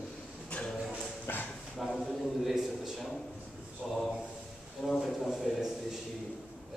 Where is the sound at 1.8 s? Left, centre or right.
Centre.